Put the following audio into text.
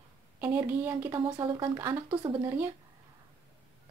Energi yang kita mau salurkan ke anak tuh sebenarnya.